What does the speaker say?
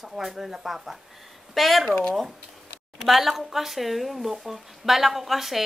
Sa kwarto nila Papa. Pero, balak ko kasi, yung buhok ko, balak ko kasi.